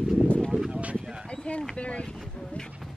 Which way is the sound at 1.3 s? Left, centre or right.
Centre.